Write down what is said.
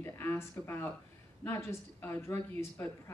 To ask about not just drug use, but